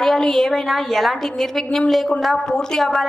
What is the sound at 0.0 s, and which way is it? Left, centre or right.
A woman's voice, centre.